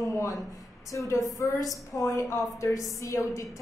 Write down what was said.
1 to the first point of the CO.